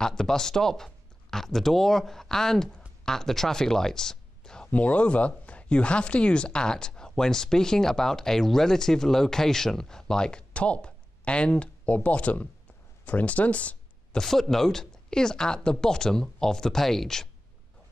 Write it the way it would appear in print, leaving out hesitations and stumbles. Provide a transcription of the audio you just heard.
At the bus stop, at the door, and at the traffic lights. Moreover, you have to use at when speaking about a relative location, like top, end, or bottom. For instance, the footnote is at the bottom of the page.